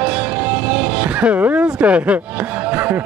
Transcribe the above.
Look at this guy.